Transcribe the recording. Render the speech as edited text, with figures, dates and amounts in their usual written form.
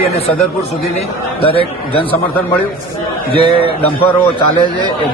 અને સદરપુર સુધીની દરેક જનસમર્થન મળ્યું. જે ડમ્પરો ચાલે છે એ.